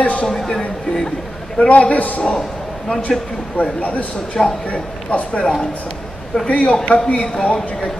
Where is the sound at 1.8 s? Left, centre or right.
Left.